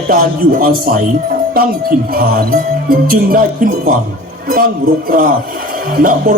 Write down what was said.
การอยู่อาศัยตั้งถิ่นฐาน จึงได้ขึ้นฝั่งตั้งรกรากณบ